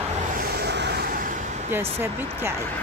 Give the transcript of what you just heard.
Giờ xe buýt chạy.